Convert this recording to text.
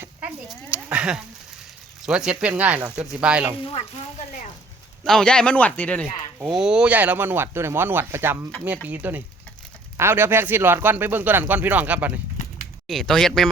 ท่านเด็กกิน สวยเสร็จเพี้ยนง่ายเหรอ จนสิบ่ายแล้ว นวดห้องกันแล้ว เอ้า ยายมานวดติเดี๋ยวนี้ จ้ะ โอ้ ยายเรามานวดตัวนี้ หมอนวดประจำแม่ปีตัวนี้ เอา เดี๋ยวแพ็คซีลหลอดก่อน ไปเบิ่งตัวนั้นก่อนพี่น้องครับบัดนี้ นี่ตัวเฮ็ดให